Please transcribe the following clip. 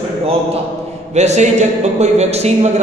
Dog था। वैसे ही जब कोई वैक्सीन वगैरह।